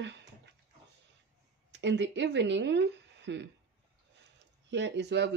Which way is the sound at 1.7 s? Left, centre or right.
Right.